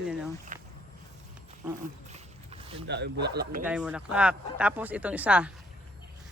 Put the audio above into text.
Yan o. Oo. Ang dami bulaklak. Dahil bulaklak. Tapos itong isa.